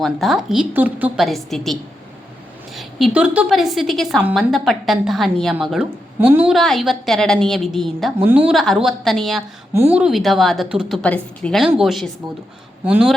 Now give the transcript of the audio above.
ಈ ತುರ್ತು ಪರಿಸ್ಥಿತಿ. ಈ ತುರ್ತು ಪರಿಸ್ಥಿತಿಗೆ ಸಂಬಂಧಪಟ್ಟಂತಹ ನಿಯಮಗಳು 352ನೆಯ ವಿಧಿಯಿಂದ 360ನೆಯ ಮೂರು ವಿಧವಾದ ತುರ್ತು ಪರಿಸ್ಥಿತಿಗಳನ್ನು ಘೋಷಿಸ್ಬೋದು. ಮುನ್ನೂರ.